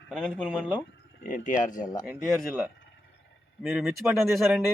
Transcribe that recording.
కనగంచిపల్లి మండలం, ఎన్టీఆర్ జిల్లా. ఎన్టీఆర్ జిల్లా. మీరు మిర్చి పంట ఎంత చేశారండి?